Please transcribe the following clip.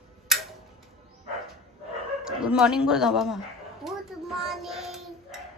Good morning বলে দাও বাবা। Good morning.